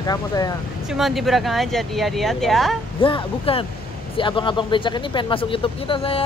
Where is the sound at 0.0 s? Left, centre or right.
Centre.